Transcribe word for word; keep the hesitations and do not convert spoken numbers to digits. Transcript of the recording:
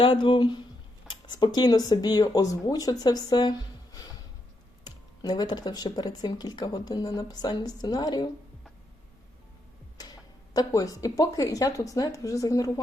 Сяду, спокійно собі озвучу це все, не витративши перед цим кілька годин на написання сценарію. Так ось, і поки я тут, знаєте, вже зігнорувала.